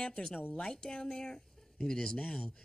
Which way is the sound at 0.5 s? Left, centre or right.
Left.